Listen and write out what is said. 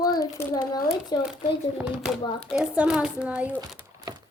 Воду сюди налить і відкрити Леді Баг. Я сама знаю.